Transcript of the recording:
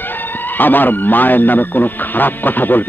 আমার মায়ের নামে কোনো খারাপ কথা বলবে।